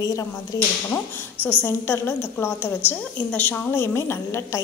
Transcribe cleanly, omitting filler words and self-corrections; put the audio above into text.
தெரிகிற மாதிரி இருக்கணும். ஸோ சென்டரில் இந்த கிளாத்தை வச்சு இந்த ஷாலையுமே நல்லா